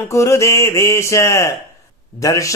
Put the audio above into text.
कुरु देवेश।